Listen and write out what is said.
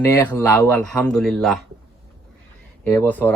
অনেক লাউ আলহামদুলিল্লাহ। এবছর।